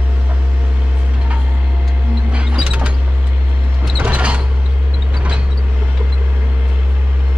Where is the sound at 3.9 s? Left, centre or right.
Right.